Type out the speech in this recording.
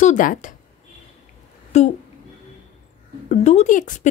So that to do the